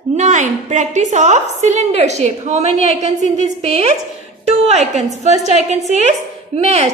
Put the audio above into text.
9. Practice of cylinder shape. How many icons in this page? 2 icons. First icon says match.